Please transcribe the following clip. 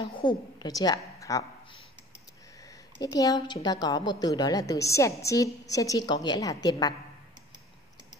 Khu, được chưa ạ? Hảo. Tiếp theo chúng ta có một từ đó là từ 现金. 现金 có nghĩa là tiền mặt.